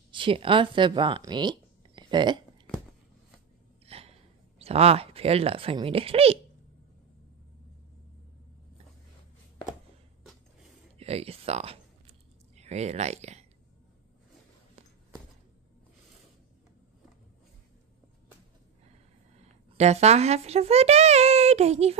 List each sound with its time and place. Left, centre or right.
0.1 s speech: right
3.8 s speech: right
11.0 s a sound: right
18.9 s speech: right